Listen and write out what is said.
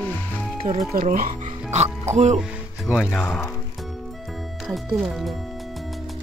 トロトロ。かっこよ。すごいな。入ってないね。